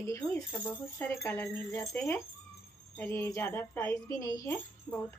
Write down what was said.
ली हूँ। इसका बहुत सारे कलर मिल जाते हैं और ये ज़्यादा प्राइस भी नहीं है, बहुत।